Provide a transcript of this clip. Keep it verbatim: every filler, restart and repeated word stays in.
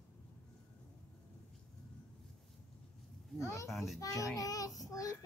Ooh, I found a giant one.